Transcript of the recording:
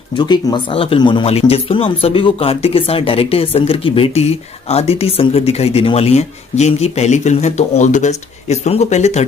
जो कि एक मसाला फिल्म होने वाली है, जिस फिल्म में हम सभी को कार्तिक के साथ डायरेक्टर शंकर की बेटी आदिति शंकर दिखाई देने वाली है। ये इनकी पहली फिल्म है, तो all the best. इस फिल्म को पहले